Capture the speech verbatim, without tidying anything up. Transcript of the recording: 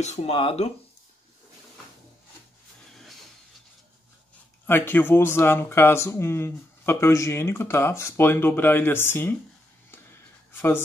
Esfumado. Aqui eu vou usar, no caso, um papel higiênico, tá? Vocês podem dobrar ele assim, fazer.